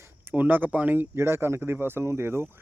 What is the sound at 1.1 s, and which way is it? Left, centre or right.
Speech, right.